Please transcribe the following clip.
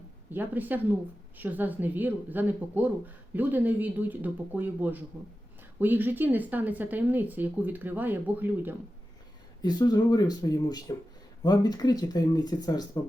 Я присягнув, що за зневіру, за непокору люди не війдуть до покою Божого. У їх житті не станеться таємниця, яку відкриває Бог людям. Ісус говорив своїм учням: "Вам відкриті таємниці Царства.